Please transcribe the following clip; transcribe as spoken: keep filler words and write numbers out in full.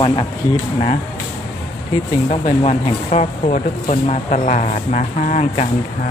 วันอาทิตย์นะ ที่จริงต้องเป็นวันแห่งครอบครัวทุกคนมาตลาดมาห้างกันค่ะ